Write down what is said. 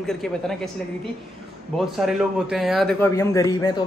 करके बताना कैसी लग रही थी। बहुत सारे लोग होते हैं यार, देखो अभी हम गरीब हैं तो।